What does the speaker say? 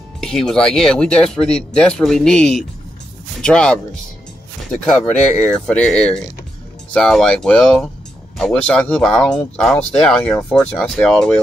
He was like, yeah, we desperately, desperately need drivers to cover their area for their area. So I was like, well, I wish I could, but I don't stay out here. Unfortunately, I stay all the way.